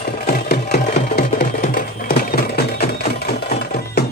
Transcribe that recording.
(no speech)